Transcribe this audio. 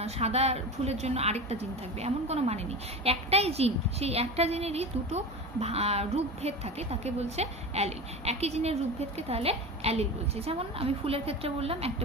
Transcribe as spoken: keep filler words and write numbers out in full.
সাদা ফুলের জন্য আরেকটা জিন থাকবে, এমন কোনো মানে নেই। একটাই জিন, সেই একটা জিনেরই দুটো রূপভেদ থাকে, তাকে বলছে অ্যালিল। একই জিনের রূপভেদকে তাহলে অ্যালিল বলছে। যেমন আমি ফুলের ক্ষেত্রে বললাম একটা।